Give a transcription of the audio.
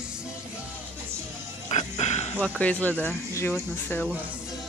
Ovako izgleda život na selu.